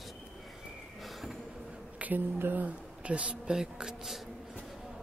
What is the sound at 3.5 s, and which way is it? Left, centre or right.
Speech, centre.